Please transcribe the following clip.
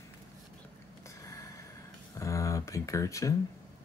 Pincurchin.